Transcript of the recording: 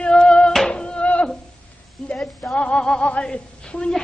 내 딸.